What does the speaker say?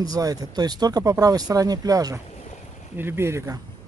Seite, то есть только по правой стороне пляжа или берега.